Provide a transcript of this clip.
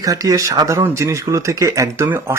খাটিয়ে সাধারণ জিনিসগুলো থেকে একদমই।